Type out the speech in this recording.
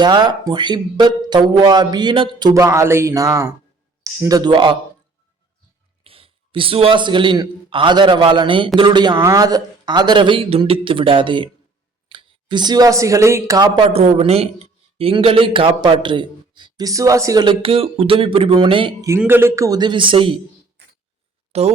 யா முஹிப்பத் தவ்வாபீன துப அலைனா. இந்த துஆ. விசுவாசிகளின் ஆதரவாளனே, எங்களுடைய ஆதரவை துண்டித்து விடாதே. விசுவாசிகளை காப்பாற்றுபவனே, எங்களை காப்பாற்று. விசுவாசிகளுக்கு உதவி புரிபவனே, எங்களுக்கு உதவி செய்.